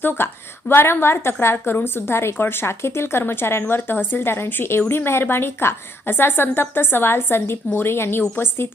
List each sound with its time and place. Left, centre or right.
0.7 s a woman's voice: left